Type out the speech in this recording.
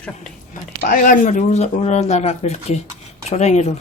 빨간 물이 우러나라고 이렇게 조랭이로.